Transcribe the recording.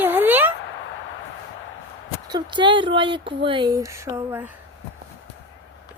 Ігрі, щоб цей ролик вийшов.